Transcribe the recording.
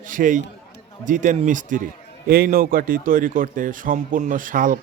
সেই জিতেন মিস্ত্রি। এই নৌকাটি তৈরি করতে সম্পূর্ণ শাল।